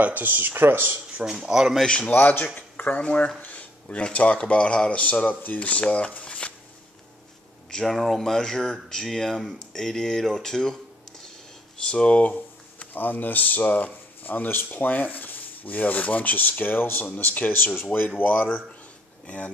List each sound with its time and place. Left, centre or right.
0.0 s speech: right
1.2 s speech: centre
2.0 s speech: left
3.3 s a sound: left
3.9 s speech: left
5.2 s speech: left
7.7 s speech: centre
11.9 s speech: left
19.2 s speech: left